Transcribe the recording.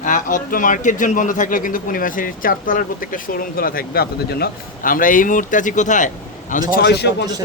অত্র market zone বন্ধ থাকলেও কিন্তু পূর্ণিমা শাড়ির চারতলার প্রত্যেকটা শোরুম খোলা থাকবে আপনাদের জন্য। আমরা এই মুহূর্তে আছি কোথায়? আমাদের 650।